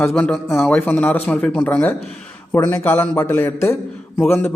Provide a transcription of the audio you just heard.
Wife வந்து nervous மாதிரி feel பண்ணுறாங்க. உடனே காளான் பாட்டிலை எடுத்து முகந்து.